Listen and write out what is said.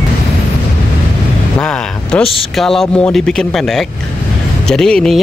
Nah, terus kalau mau dibikin pendek, jadi ininya.